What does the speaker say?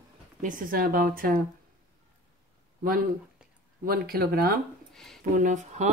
This is about 1 kilogram. Spoon of.